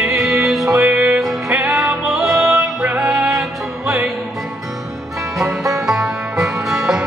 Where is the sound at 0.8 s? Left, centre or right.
Centre.